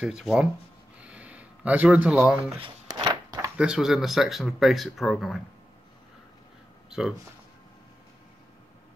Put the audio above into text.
1. As you went along, this was in the section of basic programming. So.